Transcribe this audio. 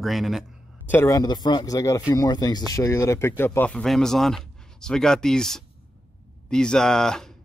Grain in it. Let's head around to the front because I got a few more things to show you that I picked up off of Amazon. So I got these